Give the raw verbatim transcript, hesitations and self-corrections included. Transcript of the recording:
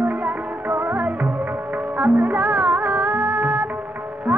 कोई अपना।